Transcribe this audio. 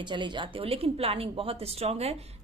चले जाते हो, लेकिन प्लानिंग बहुत स्ट्रांग है।